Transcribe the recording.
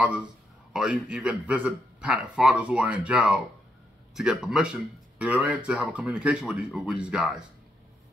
Or even visit fathers who are in jail to get permission, you know what I mean, to have a communication with these guys.